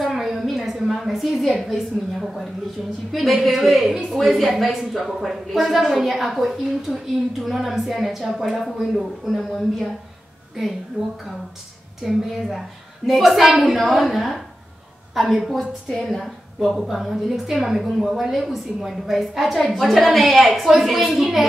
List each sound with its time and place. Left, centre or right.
0.0 s a sound: centre
1.0 s a woman's voice: centre
11.0 s speech: right
12.0 s a woman's voice: centre